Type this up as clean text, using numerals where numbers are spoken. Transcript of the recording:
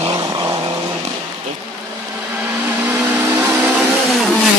(no speech)